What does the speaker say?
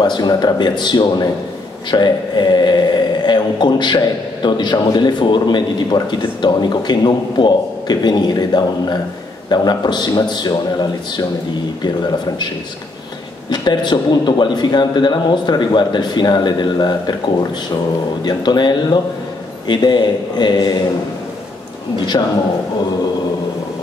Quasi una trabeazione, cioè è un concetto, diciamo, delle forme di tipo architettonico che non può che venire da un'approssimazione alla lezione di Piero della Francesca. Il terzo punto qualificante della mostra riguarda il finale del percorso di Antonello ed è diciamo,